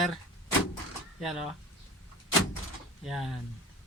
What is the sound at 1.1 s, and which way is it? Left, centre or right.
Speech, centre.